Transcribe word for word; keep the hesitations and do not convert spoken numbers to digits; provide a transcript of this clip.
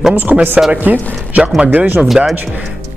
Vamos começar aqui já com uma grande novidade.